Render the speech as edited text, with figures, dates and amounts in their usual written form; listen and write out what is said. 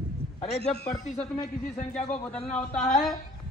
अरे जब प्रतिशत में किसी संख्या को बदलना होता है।